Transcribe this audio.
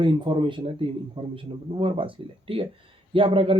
Information आहे ते information आपण वर वाचलेलं आहे. ठीक आहे. या प्रकारे.